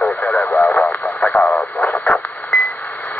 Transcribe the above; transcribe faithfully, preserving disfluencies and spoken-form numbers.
Selvää vaan.